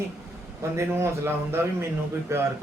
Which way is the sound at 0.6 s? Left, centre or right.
Right.